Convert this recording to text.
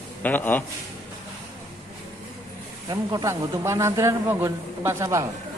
Heeh. Kan kotak nggo tumpangan antrian apa nggon tempat sampah?